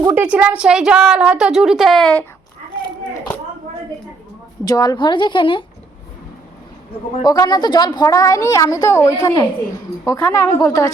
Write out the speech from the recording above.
গুটেছিলাম সেই জল হয়তো ঝুড়িতে জল ভরে যেখানে, ওখানে তো জল ভরা হয়নি। আমি তো ওইখানে, ওখানে আমি বলতে পারছি।